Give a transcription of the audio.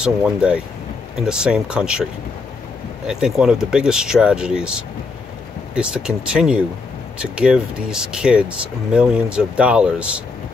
In one day, in the same country. I think one of the biggest tragedies is to continue to give these kids millions of dollars.